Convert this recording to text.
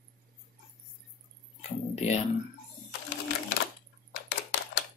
Kemudian.